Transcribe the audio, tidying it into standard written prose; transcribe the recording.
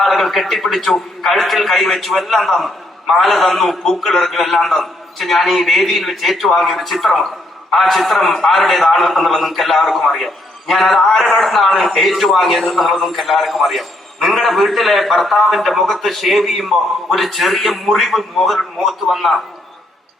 ആളുകൾ കെട്ടിപ്പിടിച്ചു, കഴുത്തിൽ കൈവച്ചു, എല്ലാം തന്നു, മാല തന്നു, പൂക്കൾ എറിഞ്ഞു, എല്ലാം തന്നു. പക്ഷെ ഞാൻ ഈ വേദിയിൽ വെച്ച് ഏറ്റുവാങ്ങിയ ഒരു ചിത്രമുണ്ട്. ആ ചിത്രം ആരുടേതാണ് എന്നുള്ളത് നിങ്ങൾക്ക് എല്ലാവർക്കും അറിയാം. ഞാൻ അത് ആരുടെ അടുത്താണ് ഏറ്റുവാങ്ങിയത് എന്നുള്ളത് നിങ്ങൾക്ക് എല്ലാവർക്കും അറിയാം. നിങ്ങളുടെ വീട്ടിലെ ഭർത്താവിന്റെ മുഖത്ത് ഷേവ് ചെയ്യുമ്പോ ഒരു ചെറിയ മുറിവ് മുഖത്ത് വന്ന